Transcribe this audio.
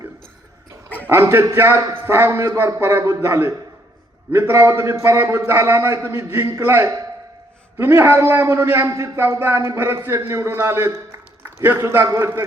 आमचे 4-6 उमेदवार पराभूत झाले. मित्रांनो, तुम्ही पराभूत झाला नाही, तुम्ही जिंकलाय. तुम्ही हारला म्हणून आमची 14 आणि भरत शेठ निवडून आलेत. हे सुद्धा गोष्ट.